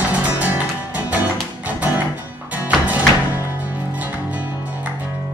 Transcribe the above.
(no speech)